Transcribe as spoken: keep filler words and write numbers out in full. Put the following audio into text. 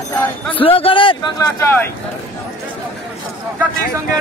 Slow করেন। বাংলা চাই। জাতিসংঘের।